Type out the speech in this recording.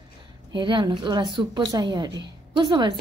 हेरिहाल्नुहोस्, उसलाई सुप पो चाहियो अरे। कस्तो भएछ?